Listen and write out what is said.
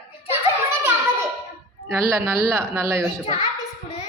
Teacher, 350. நல்லா நல்லா நல்லா யோசிச்சு பாரு.